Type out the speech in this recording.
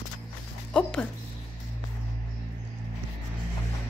Opa!